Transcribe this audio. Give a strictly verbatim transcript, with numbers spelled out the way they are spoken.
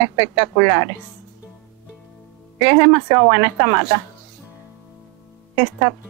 Espectaculares. Es demasiado buena esta mata. Está